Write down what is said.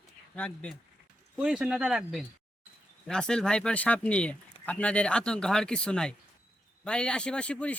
রাখবেন, পরিচ্ছন্নতা রাখবেন। রাসেল ভাইপার সাপ নিয়ে আপনাদের আতঙ্ক হওয়ার কিছু নাই। বাড়ির আশেপাশে।